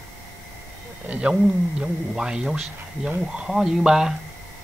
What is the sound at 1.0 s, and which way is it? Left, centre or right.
Speech, right.